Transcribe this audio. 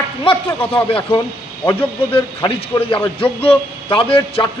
একমাত্র কথা হবে এখন অযোগ্যদের খারিজ করে যারা যোগ্য তাদের চাকরি।